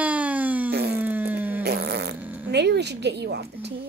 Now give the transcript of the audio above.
Maybe we should get you off the team.